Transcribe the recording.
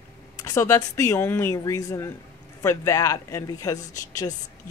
So that's the only reason for that, and because it's just,